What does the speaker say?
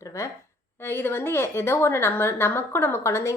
இது வந்து ஏதோ ஒன்று நமக்கும் நம்ம குழந்தைங்க.